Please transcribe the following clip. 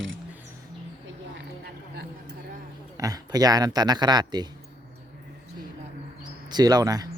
อ่ะพญาอนันตนาคราชดิ ชื่อเล่านะ